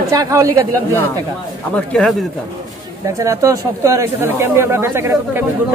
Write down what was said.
চা খাওয়ার লিগা দিলাম 2000 টাকা। আমার কে দিতে? দেখছেন এত শক্ত হয়ে রয়েছে, তাহলে কেমনি আমরা বেচা কেনা কেমনি?